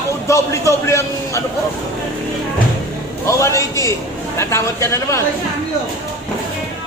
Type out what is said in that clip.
Doble-doble ang ano ko. O, 180. Tatawad ka na naman.